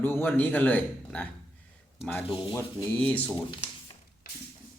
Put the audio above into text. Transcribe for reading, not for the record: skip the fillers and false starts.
ดูงวดนี้กันเลยนะ มาดูงวดนี้สูตร